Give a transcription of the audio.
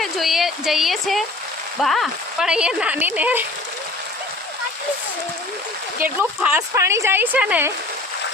જોઈએ જઈએ છે. વાહ, પણ અહીંયા નાની નહેર, કેટલું ફાસ્ટ પાણી જાય છે ને.